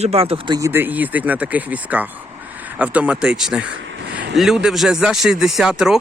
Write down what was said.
Дуже багато хто їздить на таких візках автоматичних. Люди вже за 60 років.